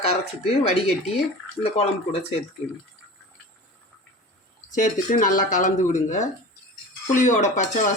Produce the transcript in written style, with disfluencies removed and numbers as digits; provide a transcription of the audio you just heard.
கரைச்சிட்டு வடிகட்டி இந்த குழம்பு கூட சேர்த்துக்கணும். சேர்த்துட்டு நல்லா கலந்து விடுங்க. புளியோட பச்சை வாசனை.